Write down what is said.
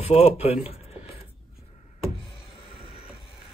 Open.